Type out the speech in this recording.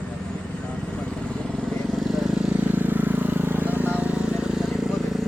ನಾನು ಮತ್ತು ಅದನ್ನು ನಾವು ನೆನಪಿನಲ್ಲಿ ಇಟ್ಕೋಬೇಕು.